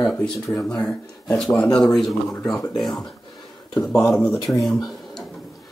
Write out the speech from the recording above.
A piece of trim there. That's why another reason we're going to drop it down to the bottom of the trim.